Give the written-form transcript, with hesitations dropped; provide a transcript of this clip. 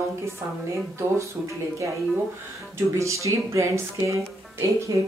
के सामने दो सूट लेके आई हूँ जो बिचरी ब्रांड्स के हैं। एक है।